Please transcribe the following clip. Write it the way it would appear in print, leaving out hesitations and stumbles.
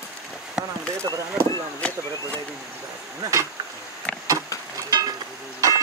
खाना हामीले यताबाट आना, हामीले यताबाट बजाइदिने होइन।